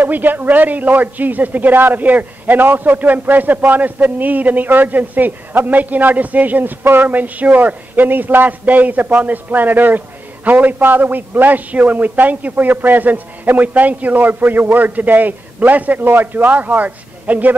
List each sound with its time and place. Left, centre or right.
0.0 s a man's voice: right